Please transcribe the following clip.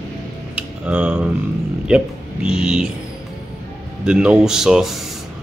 Yep, the nose of